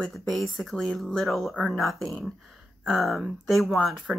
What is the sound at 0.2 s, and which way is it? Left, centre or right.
Speech, centre.